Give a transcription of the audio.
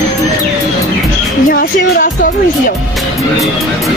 यहाँ से वो रास्ता होगा, वहीं से जाओ।